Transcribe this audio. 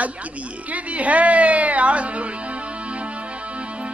कीधी है। कीधी है, आळस मरोड़ी।